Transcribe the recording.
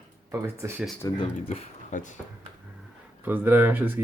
Powiedz coś jeszcze do widzów. Chodź. Pozdrawiam wszystkich.